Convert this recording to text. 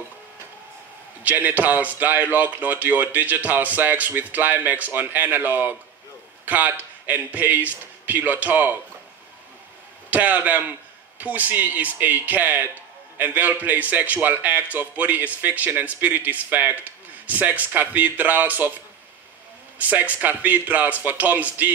Genitals dialogue, not your digital sex with climax on analog. Cut and paste pillow talk. Tell them pussy is a cat, and they'll play sexual acts of body is fiction and spirit is fact. Sex cathedrals for Tom's D.